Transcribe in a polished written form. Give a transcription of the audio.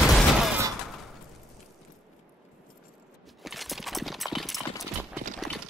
(no speech)